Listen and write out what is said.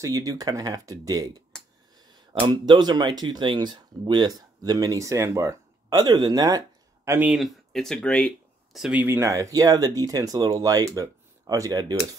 So you do kind of have to dig. Those are my two things with the mini sandbar. Other than that, I mean, it's a great Civivi knife. Yeah, the detent's a little light, but all you gotta do is